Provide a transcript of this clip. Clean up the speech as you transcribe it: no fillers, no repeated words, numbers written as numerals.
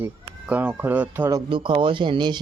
ઘણો ખરો થોડોક દુખાવો છે. નીચે.